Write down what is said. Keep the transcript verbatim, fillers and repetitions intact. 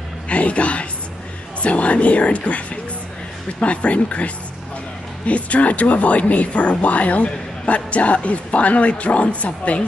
Hey guys, so I'm here at Graphics with my friend Chris. He's tried to avoid me for a while, but uh, he's finally drawn something.